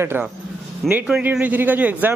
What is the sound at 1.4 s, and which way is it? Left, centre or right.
Speech, right.